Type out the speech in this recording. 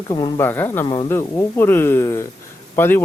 முன்பாக நம்ம வந்து ஒவ்வொரு பதிவு.